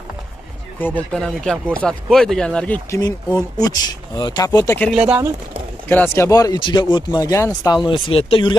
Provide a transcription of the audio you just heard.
Cobaltdan ham ukam ko'rsatib qo'y deganlarga 2013 kapotda kirgiladami? Kraska bor, ichiga o'tmagan, стальной цвет da yurgan.